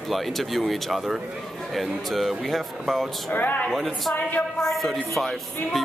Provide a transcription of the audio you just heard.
People are interviewing each other, and we have about 135 people.